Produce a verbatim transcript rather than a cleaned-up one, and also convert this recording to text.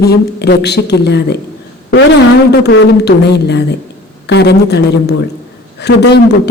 രക്ഷയ്ക്കില്ലാതെ, ഒരാളുടെ പോലും തുണയില്ലാതെ കരഞ്ഞു തളരുമ്പോൾ ഹൃദയം പൊട്ടി.